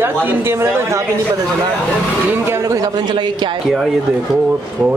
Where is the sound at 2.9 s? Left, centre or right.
Right.